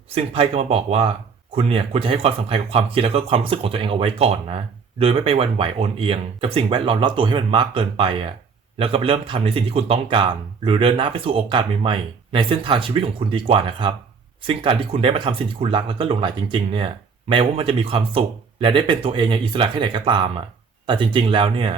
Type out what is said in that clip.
ซึ่งไพ่ก็มาบอกว่าคุณเนี่ยควรจะให้ความสำคัญกับความคิดแล้วก็ความรู้สึกของตัวเองเอาไว้ก่อนนะ โดยไม่ไปหวั่นไหวโอนเอียงกับสิ่งแวดล้อมรอบตัวให้มันมากเกินไปอ่ะแล้วก็ไปเริ่มทำในสิ่งที่คุณต้องการ หรือเดินหน้าไปสู่โอกาสใหม่ๆ ในเส้นทางชีวิตของคุณดีกว่านะครับ ซึ่งการที่คุณได้มาทำสิ่งที่คุณรักแล้วก็หลงใหลจริงๆเนี่ยแม้ว่ามันจะมีความสุข และได้เป็นตัวเองอย่างอิสระแค่ไหนก็ตามอ่ะแต่จริง ๆ แล้วเนี่ย